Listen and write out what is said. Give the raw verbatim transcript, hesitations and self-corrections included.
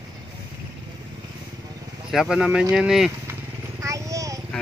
Siapa namanya nih? Aye.